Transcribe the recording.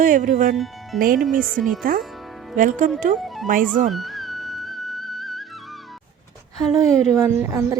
Everyone, నేను మీ Sunitha. Welcome to my zone. Hello everyone, అందరికీ.